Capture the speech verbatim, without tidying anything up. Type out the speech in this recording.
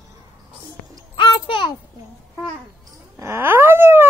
ऐसे ऐसे। हाँ। अरे।